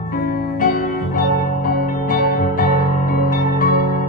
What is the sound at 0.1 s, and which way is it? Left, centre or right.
Music, left.